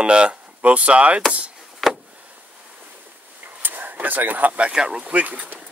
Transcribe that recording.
On both sides. I guess I can hop back out real quick and